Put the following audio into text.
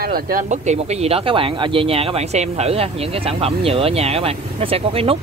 Hay là trên bất kỳ một cái gì đó các bạn về nhà các bạn xem thử ha, những cái sản phẩm nhựa ở nhà các bạn nó sẽ có cái nút.